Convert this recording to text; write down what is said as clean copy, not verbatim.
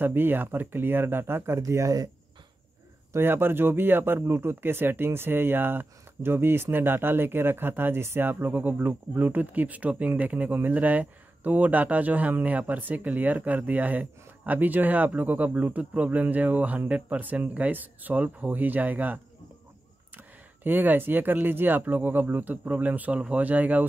सभी यहाँ पर क्लियर डाटा कर दिया है। तो यहाँ पर जो भी यहाँ पर ब्लूटूथ के सेटिंग्स है या जो भी इसने डाटा लेके रखा था जिससे आप लोगों को Bluetooth keep stopping देखने को मिल रहा है, तो वो डाटा जो है हमने यहाँ पर से क्लियर कर दिया है। अभी जो है आप लोगों का ब्लूटूथ प्रॉब्लम जो है वो 100% गाइस सॉल्व हो ही जाएगा। ठीक है गाइस, ये कर लीजिए, आप लोगों का Bluetooth problem solve हो जाएगा।